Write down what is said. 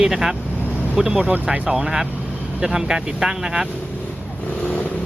นะครับ พุทธมณฑลสาย2นะครับ จะทำการติดตั้งนะครับ